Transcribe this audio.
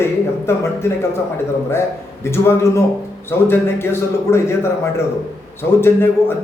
ಎಂಥ ಮಣ್ತಿನ ಕೆಲಸ ಮಾಡಿದಾರಂದರೆ ನಿಜವಾಗ್ಲೂ ಸೌಜನ್ಯ ಕೇಸಲ್ಲೂ ಕೂಡ ಇದೇ ಥರ ಮಾಡಿರೋದು. ಸೌಜನ್ಯಗೂ.